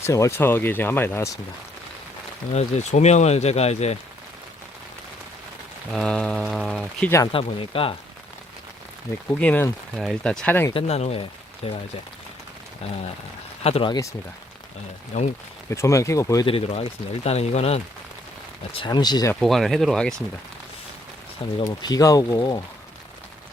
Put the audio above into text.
지금 월척이 지금 한 마리 나왔습니다. 이제 조명을 제가 이제 키지 않다 보니까 고기는 일단 촬영이 끝난 후에 제가 이제 하도록 하겠습니다. 조명 켜고 보여드리도록 하겠습니다. 일단은 이거는 잠시 제가 보관을 해도록 하겠습니다. 참 이거 뭐 비가 오고.